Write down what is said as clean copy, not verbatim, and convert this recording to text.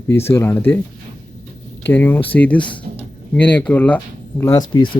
പീസുകളാണിത്. Can you see this? ഇങ്ങനെയൊക്കെയുള്ള glass piece.